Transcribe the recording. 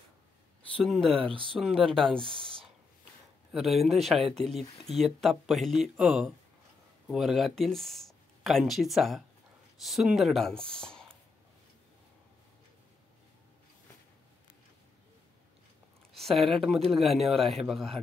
सुंदर सुंदर डान्स. रवींद्र शाळेतील इयत्ता पहिली अ वर्गातील कांचीचा सुंदर डान्स. सैराटमधील गाण्यावर आहे बघा हा.